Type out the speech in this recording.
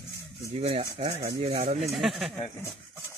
ජීවනය ඈ රංජීවනේ අරන්නේ නේ.